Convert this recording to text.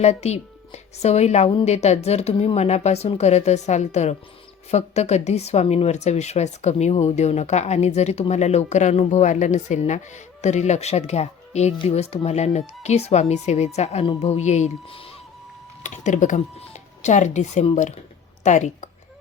ती सवय लावून देतात जर तुम्ही मनापासून करत असाल तर. फक्त कधीच स्वामींवरचा विश्वास कमी होऊ देऊ नका. आणि जरी तुम्हाला लवकर अनुभव आला नसेल ना, तरी लक्षात घ्या, एक दिवस तुम्हाला नक्की स्वामी सेवेचा अनुभव येईल. तर बघा, 4 डिसेंबर तारीख.